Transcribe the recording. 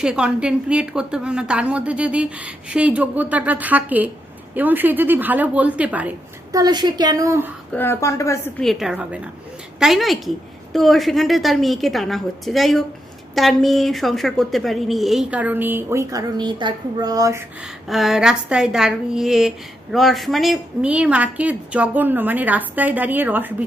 সে content create করতে পারবে না। তার মধ্যে যদি সেই যোগ্যতাটা থাকে এবং সে যদি ভালো বলতে পারে, তাহলে সে কেন কন্ট্রোভার্সি ক্রিয়েটার হবে না, তাই নয় কি? তো সেখানটায় তার মেয়েকে টানা হচ্ছে। যাই হোক, তার মেয়ে সংসার করতে পারেনি এই কারণে ওই কারণে, তার খুব রস, রাস্তায় দাঁড়িয়ে রস, মানে মেয়ে মাকে জঘন্য, মানে রাস্তায় দাঁড়িয়ে রস।